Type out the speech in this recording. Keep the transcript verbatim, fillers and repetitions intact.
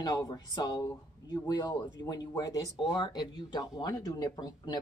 Over. So you will, if you when you wear this, or if you don't want to do nipple, nipple.